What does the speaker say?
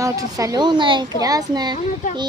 Она очень соленая, грязная. И